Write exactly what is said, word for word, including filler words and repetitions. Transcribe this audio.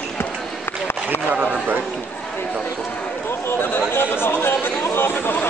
Ging naar een buik toe. Dat van, van een buik.